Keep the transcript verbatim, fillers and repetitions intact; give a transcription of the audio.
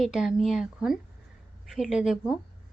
এটা আমি এখন ফেলে দেব।